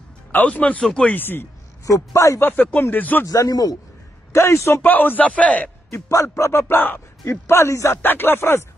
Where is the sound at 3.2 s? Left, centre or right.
Left.